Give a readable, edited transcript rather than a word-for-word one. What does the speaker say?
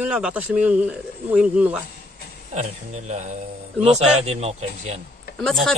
ولا 14 مليون، المهم النوار. الحمد لله. الموقع هذه الموقع مزيان. ما تخاف.